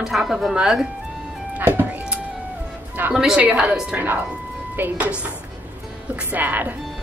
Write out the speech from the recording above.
On top of a mug. Not great. Let me show you how those turned out. They just look sad.